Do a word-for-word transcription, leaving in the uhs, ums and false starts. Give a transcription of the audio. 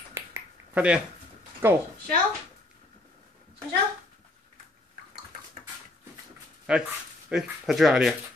快点，Go！手，手手。哎，哎，他去哪里？